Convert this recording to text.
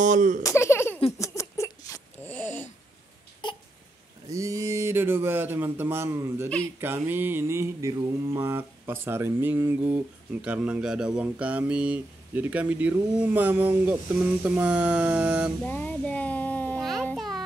Ih, dodo ba, teman-teman. Jadi kami ini di rumah pas hari Minggu karena nggak ada uang kami. Jadi kami di rumah monggok, teman-teman. Dadah.